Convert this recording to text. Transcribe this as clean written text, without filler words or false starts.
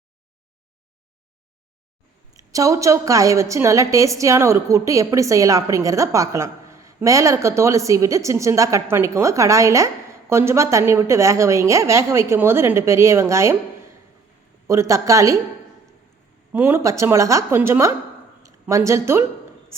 சவ் சவ் காயை வச்சு நல்லா டேஸ்டியான ஒரு கூட்டு எப்படி செய்யலாம் அப்படிங்கிறத பார்க்கலாம். மேலே இருக்க தோலை சீவிட்டு சின்ன சின்னதாக கட் பண்ணிக்கோங்க. கடாயில் கொஞ்சமாக தண்ணி விட்டு வேக வைங்க. வேக வைக்கும் போது 2 பெரிய வெங்காயம், ஒரு தக்காளி, 3 பச்சை மிளகா, கொஞ்சமாக மஞ்சள் தூள்,